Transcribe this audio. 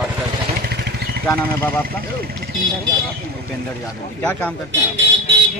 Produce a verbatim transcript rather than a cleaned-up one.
बात करते हैं। क्या नाम है बाबा आपका? उपेंद्र यादव। क्या काम करते हैं आप?